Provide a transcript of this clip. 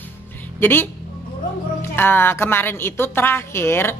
Jadi kemarin itu terakhir.